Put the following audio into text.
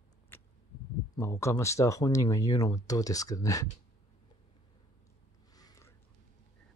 まあ、おかました本人が言うのもどうですけどね。